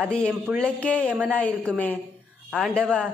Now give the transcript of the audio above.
அது என் பிள்ளைக்கே எமனா இருக்குமே. ஆண்டவா,